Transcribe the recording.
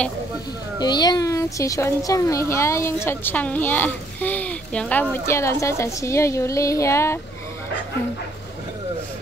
Yus yeej tsis tshua ntseeg li thiab, yeej tshee tshee thiab. Yuav nqa mus cia los ntshai tsam tsis yog yus li thiab.